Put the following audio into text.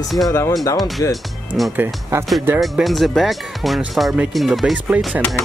You see how that one's good. Okay. After Derek bends it back, we're going to start making the base plates and